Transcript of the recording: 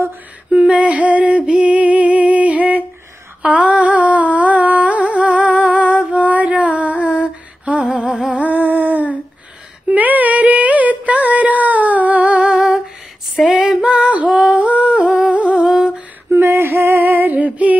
मेहर भी है आवारा, मेरी तरह से हो मेहर भी।